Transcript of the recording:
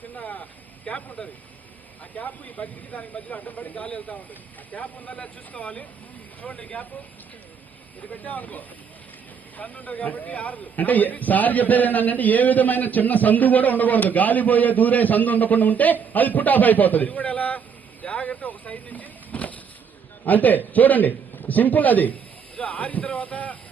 చిన్న క్యాప్ ఉంటుంది. ఆ క్యాప్ ఈ బకెట్కి దానికి మధ్యలో అడ్డం పడి గాలి వెళ్తూ ఉంటుంది. ఆ క్యాప్ ఉందా లేదా చూసుకోవాలి. చూడండి, క్యాప్ ఇది పెట్టామనుకో, సందు ఉంటుంది కాబట్టి ఆరదు. అంటే సార్ చెప్పేది ఏంటంటే ఏ విధమైన చిన్న సందు కూడా ఉండకూడదు. గాలి పోయే దూరే సందు ఉండకుండా ఉంటే అది పుట్ ఆఫ్ అయిపోతుంది. అది కూడా ఎలా జాగ్రత్త ఒక సైడ్ నుంచి. అంతే, చూడండి, సింపుల్ అది. ఇది ఆరిన తర్వాత.